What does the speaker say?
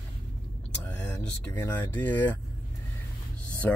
And just give you an idea. Sorry.